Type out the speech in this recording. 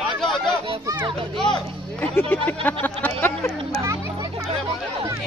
Football कर दिया।